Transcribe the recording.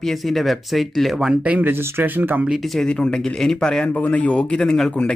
PSCന്റെ വെബ്സൈറ്റിൽ one time registration complete ചെയ്തിട്ടുണ്ടെങ്കിൽ, ഇനി പറയാൻ പോകുന്ന യോഗ്യത നിങ്ങൾക്കുണ്ടെങ്കിൽ.